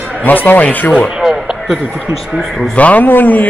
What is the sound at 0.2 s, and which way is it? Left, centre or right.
Speech, left.